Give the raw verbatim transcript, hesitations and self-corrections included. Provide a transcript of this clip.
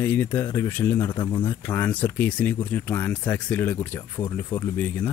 ഇന്നത്തെ റിവിഷനിൽ നടത്താൻ പോകുന്ന ട്രാൻസ്ഫർ കേസിനെ കുറിച്ചും ട്രാൻസാക്സിലുകളെ കുറിച്ച്, ഫോർ ഇൻറ്റു ഫോറിൽ ഉപയോഗിക്കുന്ന.